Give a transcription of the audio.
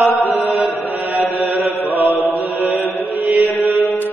De redder van de wereld.